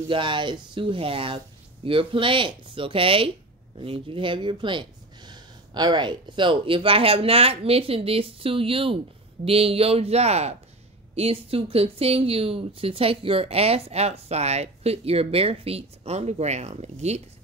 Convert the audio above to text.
You guys to have your plants, okay? I need you to have your plants. All right. So if I have not mentioned this to you, then your job is to continue to take your ass outside, put your bare feet on the ground, get